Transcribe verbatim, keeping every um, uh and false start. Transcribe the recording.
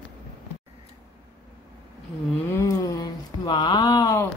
Mm, wow.